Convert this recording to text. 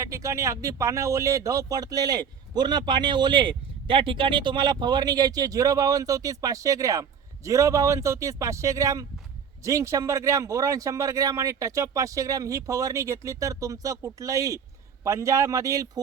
ठिकाणी अगदी पानं ओले, दव पडलेले, पूर्ण पाने ओले, त्या ठिकाणी तुम्हाला फवारणी घ्यायची. 05234 500 gram, 05234 500 gram, zinc 100 gram, boron 100 gram आणि टचअप 500 ग्रॅम ही फवारणी घेतली तर तुमचं कुठलंही पंजामधील.